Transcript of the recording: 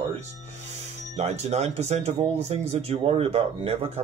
Worries. 99% of all the things that you worry about never come.